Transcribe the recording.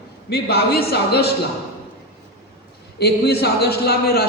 मी 22 ऑगस्टला, 21 ऑगस्टला मी.